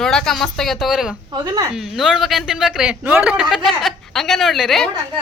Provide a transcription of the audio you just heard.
ನೋಡಕ ಮಸ್ತ್ ಆಗೈತೆ ತಗೋರಿ ಇವ. ಹೌದಿಲ್ಲ? ನೋಡ್ಬೇಕಂತ ತಿನ್ಬೇಕ್ರಿ. ನೋಡ್ರಿ, ಹಂಗ ನೋಡ್ಲಿ ರೀ.